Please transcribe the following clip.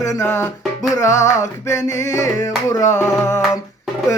Bırak beni vuram.